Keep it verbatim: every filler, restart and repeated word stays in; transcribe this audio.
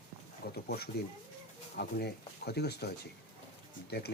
গত পরশুদিন আগুনে ক্ষতিগ্রস্ত হয়েছে। দেখলে।